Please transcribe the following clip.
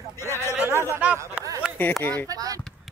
50 10។